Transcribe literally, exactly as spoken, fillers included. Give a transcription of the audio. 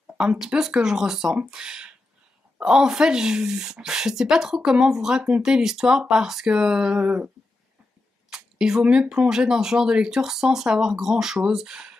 Un petit peu ce que je ressens. En fait, je, je sais pas trop comment vous raconter l'histoire parce que il vaut mieux plonger dans ce genre de lecture sans savoir grand-chose.